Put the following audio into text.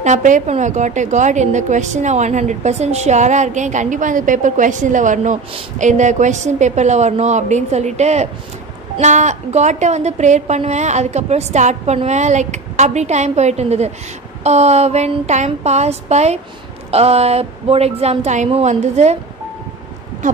நான் ப்ரே பண்ணுவேன் காட்டை, காட், இந்த கொஸ்டின் நான் 100% ஷியராக இருக்கேன், கண்டிப்பாக இந்த பேப்பர் கொஸ்டினில் வரணும், இந்த கொஸ்டின் பேப்பரில் வரணும் அப்படின்னு சொல்லிட்டு நான் காட்டை வந்து ப்ரேயர் பண்ணுவேன். அதுக்கப்புறம் ஸ்டார்ட் பண்ணுவேன். லைக் அப்படி டைம் போயிட்டு இருந்தது. When time pass by, board exam டைமும் வந்தது.